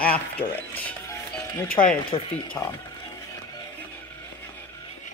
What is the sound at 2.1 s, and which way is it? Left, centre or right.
Speech, left.